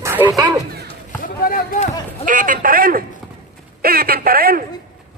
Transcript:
18. 18 pa rin. 18 pa rin.